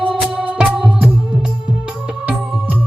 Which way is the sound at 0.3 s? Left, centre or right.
Right.